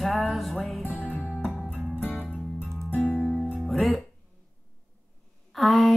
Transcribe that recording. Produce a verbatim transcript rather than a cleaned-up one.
Waving. But it I.